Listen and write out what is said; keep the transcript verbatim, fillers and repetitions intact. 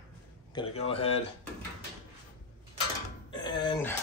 I'm gonna go ahead and